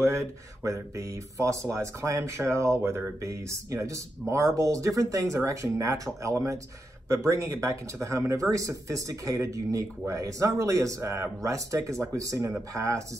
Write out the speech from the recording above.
Wood, whether it be fossilized clamshell, whether it be, you know, just marbles, different things that are actually natural elements, but bringing it back into the home in a very sophisticated, unique way. It's not really as rustic as like we've seen in the past. It's